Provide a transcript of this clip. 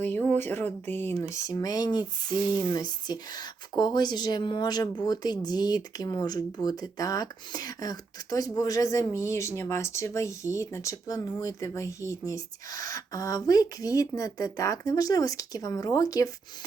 Свою родину, сімейні цінності, в когось вже може бути дітки, можуть бути, так? Хтось був вже заміжня вас, чи вагітна, чи плануєте вагітність. А ви квітнете, так? Неважливо, скільки вам років.